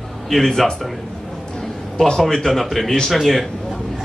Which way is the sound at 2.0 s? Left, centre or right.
Centre.